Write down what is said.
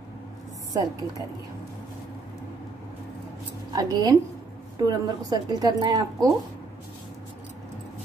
Circle करिए। Again 2 number को circle करना है आपको।